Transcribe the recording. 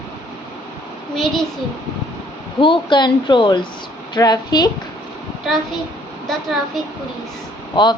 Medicine. Who controls traffic? The traffic police.